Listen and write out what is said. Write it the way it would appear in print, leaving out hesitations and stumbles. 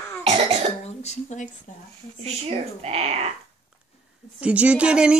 Darling, she likes that. That's so You're fat. Did you get any?